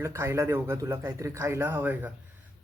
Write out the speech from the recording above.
म्हटलं खायला देऊ का तुला, काहीतरी खायला हवं आहे का?